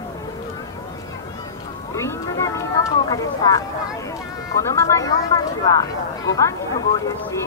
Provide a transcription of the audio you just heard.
ウィングダミーの効果でした。このまま4番機は5番機と合流し、